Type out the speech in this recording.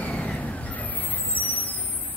(no speech)